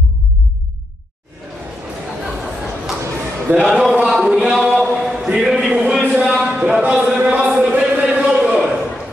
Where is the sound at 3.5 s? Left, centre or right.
Right.